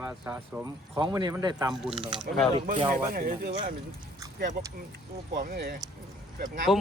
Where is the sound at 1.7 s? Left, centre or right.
Centre.